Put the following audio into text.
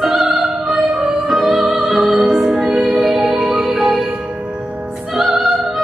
Someone who loves me.